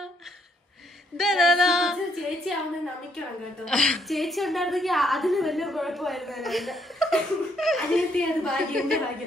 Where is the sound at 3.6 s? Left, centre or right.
Centre.